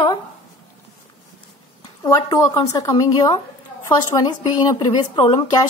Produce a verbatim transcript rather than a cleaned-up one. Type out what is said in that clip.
What two accounts are coming here? First one is, in a previous problem, cash.